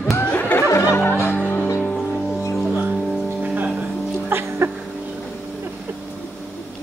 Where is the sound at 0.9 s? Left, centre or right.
Left.